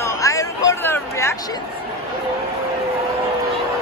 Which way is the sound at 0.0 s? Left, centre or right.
Centre.